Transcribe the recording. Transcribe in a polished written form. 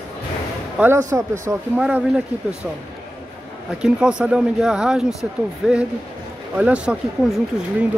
Olha só, pessoal, que maravilha aqui, pessoal. Aqui no Calçadão Miguel Arraes, no setor verde. Olha só que conjuntos lindos.